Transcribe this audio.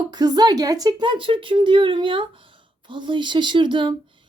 Kızlar gerçekten Türk'üm diyorum ya. Vallahi şaşırdım.